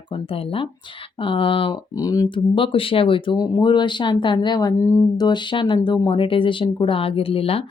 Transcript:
ಮಾಡ್ಕೊತಾ ಇಲ್ಲ. ತುಂಬ ಖುಷಿಯಾಗೋಯ್ತು. 3 ವರ್ಷ ಅಂತ ಅಂದರೆ ಒಂದು ವರ್ಷ ನಂದು ಮಾನಿಟೈಸೇಷನ್ ಕೂಡ ಆಗಿರಲಿಲ್ಲ.